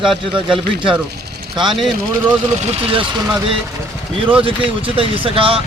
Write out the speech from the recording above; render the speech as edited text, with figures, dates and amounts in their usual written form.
మెజార్టీతో గెలిపించారు. కానీ 100 రోజులు పూర్తి చేసుకున్నది ఈ రోజుకి ఉచిత ఇసుక.